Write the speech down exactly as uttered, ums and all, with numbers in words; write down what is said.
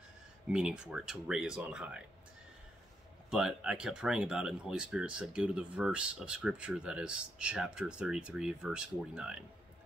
meaning for it, to raise on high. But I kept praying about it, and the Holy Spirit said, go to the verse of Scripture that is chapter thirty-three, verse forty-nine.